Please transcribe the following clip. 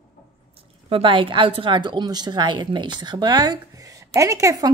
Waarbij ik uiteraard de onderste rij het meeste gebruik. En ik heb van